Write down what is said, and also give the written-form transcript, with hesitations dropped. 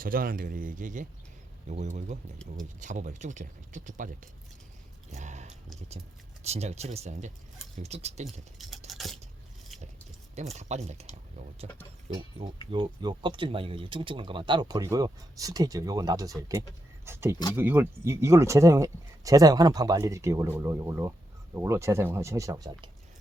저장하는 데 이게 요거 잡아버려. 쭉쭉 쭉쭉 빠져 이렇게. 야, 이게 좀 진작에 치료했었는데 이거 쭉쭉 당겨 이렇게 이렇게 빼면 다 빠진다 이렇게. 요거 있죠? 요 껍질만 이거 쭉쭉 하는 것만 따로 버리고요. 수태 있죠? 요거 놔두세요 이렇게. 수태 이걸로 재사용하는 방법 알려드릴게요. 요걸로 재사용하시라고 자 이렇게.